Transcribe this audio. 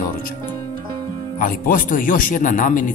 Doručak. Ali postoji još jedna namirnica.